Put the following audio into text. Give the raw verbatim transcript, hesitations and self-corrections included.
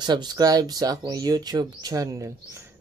Subscribe sa akong YouTube channel.